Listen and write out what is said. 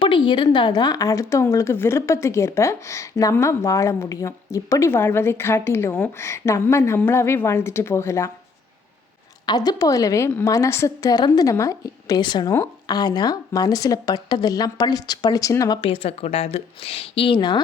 இப்படி இருந்தால் தான் அடுத்தவங்களுக்கு விருப்பத்துக்கு ஏற்ப நம்ம வாழ முடியும். இப்படி வாழ்வதை காட்டிலும் நம்ம நம்மளாவே வாழ்ந்துட்டு போகலாம். அது போலவே மனசை திறந்து நம்ம பேசணும். ஆனால் மனசில் பட்டதெல்லாம் பளிச்சு பளிச்சுன்னு நம்ம பேசக்கூடாது. ஏன்னா